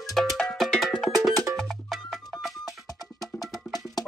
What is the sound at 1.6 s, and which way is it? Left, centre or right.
Music, centre.